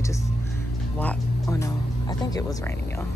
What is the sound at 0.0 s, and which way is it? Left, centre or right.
Music, centre.